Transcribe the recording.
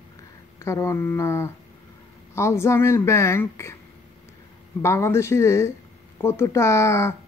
কারণ আলজামিল ব্যাংক বাংলাদেশিরে কতটা।